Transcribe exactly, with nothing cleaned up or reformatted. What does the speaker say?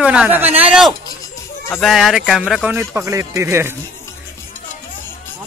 बनाना बना रहा हूँ। अबे यार कैमरा कौन पकड़े इतनी देर।